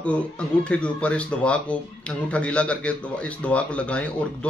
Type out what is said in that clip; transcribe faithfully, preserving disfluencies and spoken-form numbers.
अंगूठे के ऊपर इस दवा को, अंगूठा गीला करके इस दवा को लगाएं और।